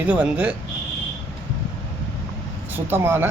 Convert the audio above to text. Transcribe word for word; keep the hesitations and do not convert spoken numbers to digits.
இது வந்து சுத்தமான.